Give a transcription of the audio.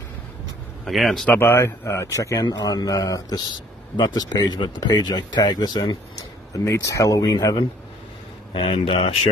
Again, stop by, check in on this, not this page, but the page I tagged this in, the Nate's Halloween Heaven, and share.